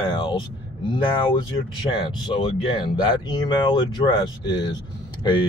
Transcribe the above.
Now is your chance. So again, that email address is